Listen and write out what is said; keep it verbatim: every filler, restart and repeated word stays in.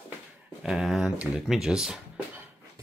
And let me just